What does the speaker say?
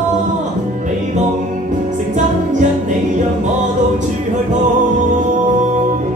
美夢成真，因你讓我到處去碰。